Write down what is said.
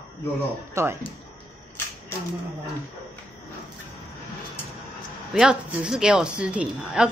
肉肉。对。不要只是给我尸体嘛，要。